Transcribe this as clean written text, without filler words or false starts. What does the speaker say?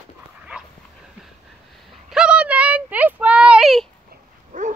Come on then, this way.